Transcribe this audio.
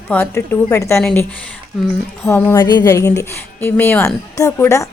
Part 2 పెడతానండి. హోమం అది జరిగింది. మేమంతా కూడా.